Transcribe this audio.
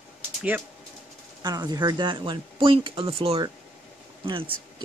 Yep. I don't know if you heard that. It went boink on the floor. That's